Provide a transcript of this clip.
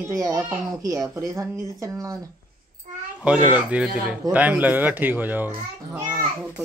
तो यह पाँव की है परेशानी तो चलना। हो जाएगा धीरे धीरे, टाइम लगेगा, ठीक हो जाओगे। हाँ, और कोई।